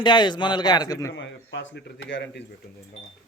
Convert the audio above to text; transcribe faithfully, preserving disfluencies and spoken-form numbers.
आहेच म्हणायला काय हरकत नाही. पाच लिटरची गॅरंटीच भेटून जाईल तुम्हाला.